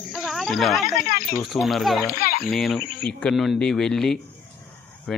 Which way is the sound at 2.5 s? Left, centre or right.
Centre.